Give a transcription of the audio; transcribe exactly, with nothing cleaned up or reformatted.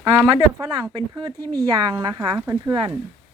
อ่ามะเดื่อฝรั่งเป็นพืชที่มียางนะคะ เพื่อนๆ